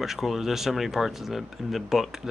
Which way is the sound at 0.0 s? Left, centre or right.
Centre.